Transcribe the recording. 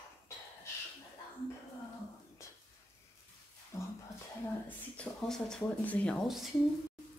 Tisch, eine Lampe und noch ein paar Teller. Es sieht so aus, als wollten sie hier ausziehen.